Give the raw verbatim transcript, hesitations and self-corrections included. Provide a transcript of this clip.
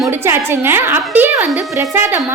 முடிச்சாச்சுங்க. அப்படியே வந்து பிரசாதமா.